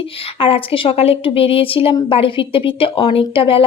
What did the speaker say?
আর আজকে সকালে একটু বেরিয়েছিলাম, বাড়ি ফিরতে ফিরতে অনেকটা বেলা।